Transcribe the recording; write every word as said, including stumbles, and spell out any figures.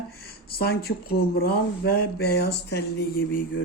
Sanki kumral ve beyaz telli gibi görünüyor.